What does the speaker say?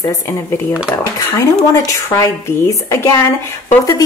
This in a video though. I kind of want to try these again. Both of these.